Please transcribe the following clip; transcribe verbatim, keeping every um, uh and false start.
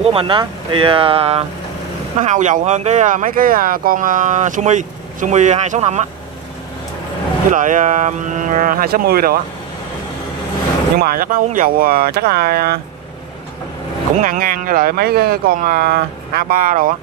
Của mình á thì nó hao dầu hơn cái mấy cái con Sumi Sumi hai sáu năm á, với lại hai sáu mươi rồi á. Nhưng mà chắc nó uống dầu chắc là cũng ngang ngang với lại mấy cái con A ba rồi á.